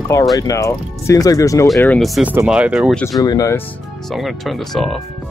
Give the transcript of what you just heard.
Car right now. Seems like there's no air in the system either, which is really nice. So I'm gonna turn this off.